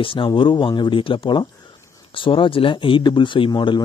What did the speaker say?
நான் வருவாங்க வீடியோக்கில் போகலாம். ஸ்வராஜில் 855 மாடல்.